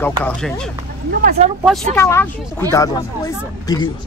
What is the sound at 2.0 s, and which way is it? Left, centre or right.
Speech, centre.